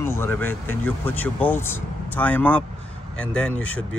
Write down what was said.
A little bit, then you put your bolts, tie them up, and then you should be